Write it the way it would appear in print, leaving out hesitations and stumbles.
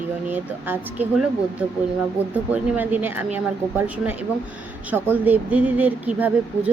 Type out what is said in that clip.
নিয়ে। তো আজকে হলো বৌদ্ধ পূর্ণিমা। বৌদ্ধ পূর্ণিমা দিনে আমি আমার গোপাল সোনা এবং সকল দেবদেবীদের কিভাবে পুজো